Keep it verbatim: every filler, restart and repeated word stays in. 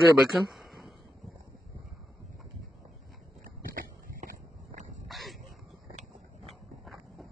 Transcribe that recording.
Buraya bakın.